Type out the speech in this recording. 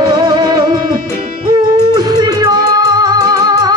有时。